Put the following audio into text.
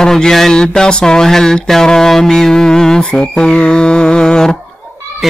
ارجع البصر هل ترى من فطور.